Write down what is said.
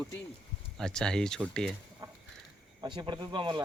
अच्छा, ही छोटी आहे. असे पडतात बा मला.